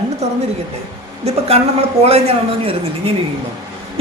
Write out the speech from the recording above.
കണ്ണ് തുറന്നിരിക്കട്ടെ. ഇതിപ്പോൾ കണ്ണ് നമ്മൾ പോളെ ഞാൻ ഉണർന്നു വരുന്നില്ല ഇങ്ങനെ ഇരിക്കുമ്പോൾ.